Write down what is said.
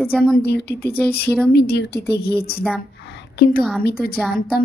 যেমন ডিউটিতে যাই সেরমই ডিউটিতে গিয়েছিলাম, কিন্তু আমি তো জানতাম।